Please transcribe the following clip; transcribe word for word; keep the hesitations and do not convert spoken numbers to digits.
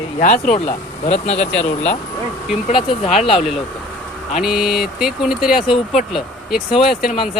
ह्याच रोडला, भरतनगरच्या रोडला पिंपळाचं झाड लावलेलं होतं आणि ते कोणीतरी असं उपटलं. एक सवय असते ना माणसाला.